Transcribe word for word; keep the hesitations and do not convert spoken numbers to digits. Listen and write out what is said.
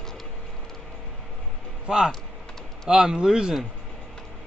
Fuck. Oh, I'm losing.